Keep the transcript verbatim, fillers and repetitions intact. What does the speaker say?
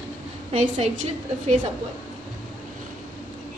Nice ஆயிடுச்சு face அப்.